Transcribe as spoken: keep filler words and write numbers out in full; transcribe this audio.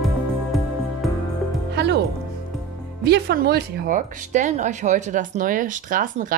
Hallo! Wir von Multihock stellen euch heute das neue Straßenreinigungs-